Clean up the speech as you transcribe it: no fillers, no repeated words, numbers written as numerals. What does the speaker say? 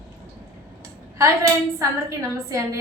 Hi friends, అందరికీ నమస్తే అండి.